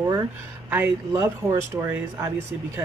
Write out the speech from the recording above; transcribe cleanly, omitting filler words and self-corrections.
Horror. I loved horror stories, obviously, because